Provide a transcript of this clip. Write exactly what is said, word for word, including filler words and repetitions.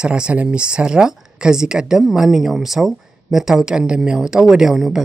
ስራ ስለሚሰራ ከዚህ ቀደም ማንኛውም ሰው መታወቂያ እንደሚያወጣው ወዲያውኑ።